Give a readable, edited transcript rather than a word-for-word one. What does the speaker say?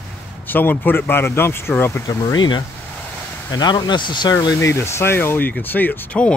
Someone put it by the dumpster up at the marina. And I don't necessarily need a sail. You can see it's torn.